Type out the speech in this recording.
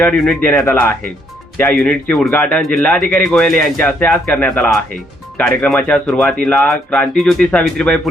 Unit देण्यात आला आहे. त्या युनिटचे उद्घाटन जिल्हाधिकारी गोयल यांच्या हस्ते आज करण्यात आलं आहे. कार्यक्रमाच्या सुरुवातीला क्रांतीज्योती सावित्रीबाई फुले.